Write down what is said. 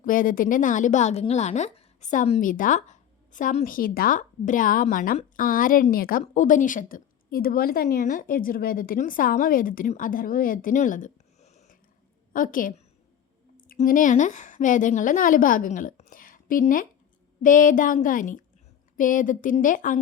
ഋഗ്വേദത്തിന്റെ 4 ഭാഗങ്ങളാണ് സംവിധ, സംഹിത, ബ്രാഹ്മണം, ആരണ്യകം, ഉപനിഷത്ത്. ഇതുപോലെ തന്നെയാണ് യജുർവേദത്തിനും സാമവേദത്തിനും അഥർവവേദത്തിനും ഉള്ളത്. ഓക്കെ, ഇങ്ങനെയാണ് വേദങ്ങളുടെ 4 ഭാഗങ്ങൾ. പിന്നെ വേദാംഗാനി, വേദത്തിന്റെ